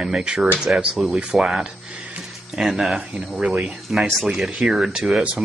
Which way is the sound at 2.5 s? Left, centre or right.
Centre.